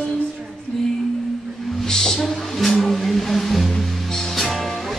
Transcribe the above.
Shadows.